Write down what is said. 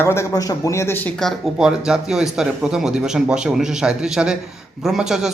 11 দাগের প্রশ্ন, বুনিয়াদী শিক্ষার উপর জাতীয় স্তরে প্রথম অধিবেশন বসে 1937 সালে। ব্রহ্মচর্য।